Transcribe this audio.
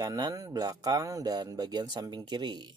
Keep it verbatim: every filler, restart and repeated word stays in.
Kanan, belakang, dan bagian samping kiri.